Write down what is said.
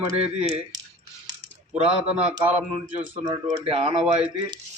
అనేది పురాతన కాలం నుంచి వస్తున్నటువంటి ఆనవాయితీ.